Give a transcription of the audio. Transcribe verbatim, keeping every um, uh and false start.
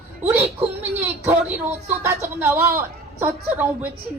우리 국민이 거리로 쏟아져 나와 저처럼 외친.